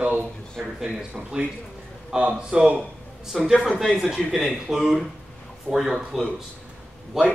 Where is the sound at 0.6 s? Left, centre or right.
Centre.